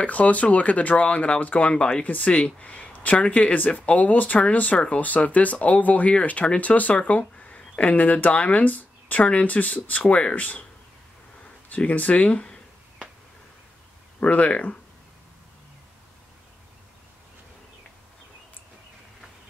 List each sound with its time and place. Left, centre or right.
0.0 s speech: left
14.2 s speech: left